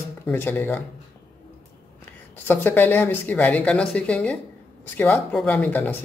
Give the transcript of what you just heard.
में चलेगा। तो सबसे पहले हम इसकी वायरिंग करना सीखेंगे, उसके बाद प्रोग्रामिंग करना सीखेंगे।